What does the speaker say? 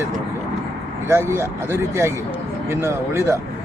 ಇದ್ರು ಅವರಿಗೆ. ಹೀಗಾಗಿ ಅದೇ ರೀತಿಯಾಗಿ ಇನ್ನು ಉಳಿದ.